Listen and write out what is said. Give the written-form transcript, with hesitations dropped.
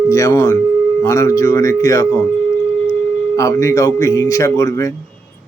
যেমন মানব জীবনে কীরকম, আপনি কাউকে হিংসা করবেন।